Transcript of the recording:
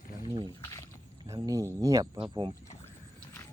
หลังนี้ หลังนี้เงียบครับผม